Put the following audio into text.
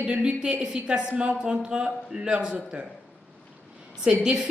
De lutter efficacement contre leurs auteurs. Ces défis.